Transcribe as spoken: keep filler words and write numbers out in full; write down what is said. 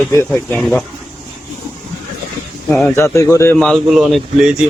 দিয়ে থাকি আমরা, যাতে করে মালগুলো অনেক গ্লেজি।